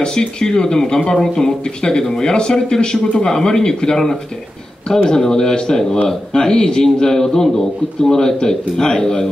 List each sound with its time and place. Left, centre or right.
0.0 s speech: centre